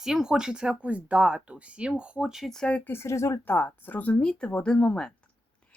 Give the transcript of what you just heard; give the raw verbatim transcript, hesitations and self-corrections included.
Всім хочеться якусь дату, всім хочеться якийсь результат. Зрозуміти в один момент.